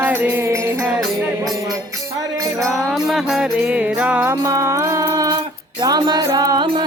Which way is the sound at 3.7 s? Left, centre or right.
Centre.